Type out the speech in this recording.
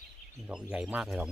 ดอกใหญ่มากเลยดอก